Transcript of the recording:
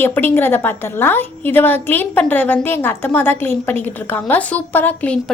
எப்படிங்கிறத பார்த்துடலாம். இதை க்ளீன் பண்ணுறது வந்து எங்கள் அத்தம்மா தான் க்ளீன் பண்ணிக்கிட்டு இருக்காங்க. சூப்பராக க்ளீன்.